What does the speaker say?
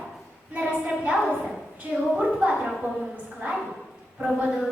Не раз траплялося, що його гурт «Ватра» в повному складі проводили.